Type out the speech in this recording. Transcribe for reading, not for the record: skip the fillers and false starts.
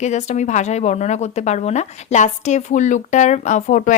Just আমি ভাষায় বর্ণনা করতে পারবো না। লাস্টে ফুল লুকটার ফটো।